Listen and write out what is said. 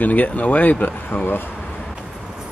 Gonna get in the way, but oh well.